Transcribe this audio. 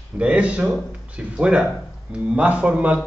De hecho, si fuera más formal.